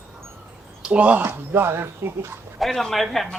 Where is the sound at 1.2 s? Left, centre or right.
Right.